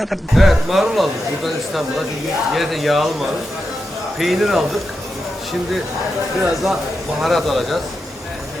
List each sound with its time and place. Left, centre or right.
0.0 s speech: centre
2.5 s speech: centre
6.5 s speech: centre